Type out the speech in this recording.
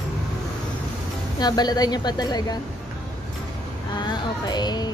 Nabalatan niya pa talaga. Ah, okay.